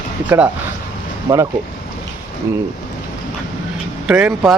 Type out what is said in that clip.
ఇక్కడ మనకు ట్రైన్.